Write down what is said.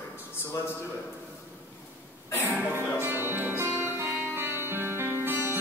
So let's do it. Hopefully I'll still.